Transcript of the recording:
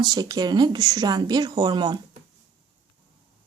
Şekerini düşüren bir hormon.